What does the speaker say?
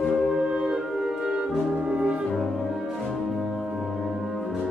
(no speech)